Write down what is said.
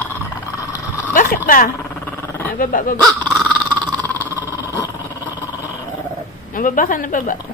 Bakit ba? Ah, baba, baba. Ah, baba ka na, baba.